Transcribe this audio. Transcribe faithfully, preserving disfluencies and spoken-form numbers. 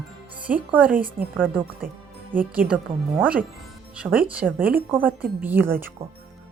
всі корисні продукти, які допоможуть швидше вилікувати білочку.